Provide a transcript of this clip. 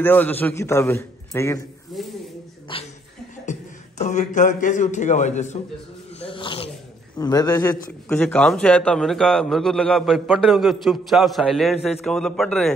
देखो जसू की किताबें, लेकिन तो फिर कैसे उठेगा भाई जसू? मैं तो ऐसे किसी काम से आया था, मैंने कहा, मेरे को लगा भाई पढ़ रहे होंगे, चुपचाप साइलेंस है, इसका मतलब पढ़ रहे हैं।